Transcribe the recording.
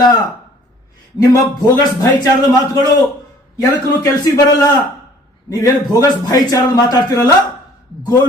ನಿಮ್ಮ ಬೋಗಸ್ ಭಾಯಿಚಾರದ ಮಾತುಗಳು ಎದಕ್ಕೂ ಕೆಲ್ಸಿಗೆ ಬರಲ್ಲ. ನೀವೇನು ಬೋಗಸ್ ಭಾಯಿಚಾರದ ಮಾತಾಡ್ತಿರಲ್ಲ, ಗೋ.